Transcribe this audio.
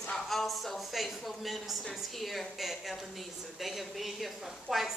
Are also faithful ministers here at Ebenezer. They have been here for quite